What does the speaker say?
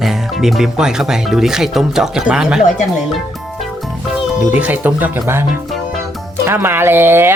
บีมบีมปล่อยเข้าไป ดูดิไข่ต้มจะออกจากบ้านไหม เรียบร้อยจังเลยลูก ดูดิไข่ต้มจะออกจากบ้านไหม อ่ะมาแล้